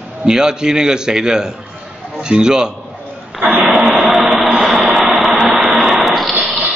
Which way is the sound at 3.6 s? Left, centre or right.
Centre.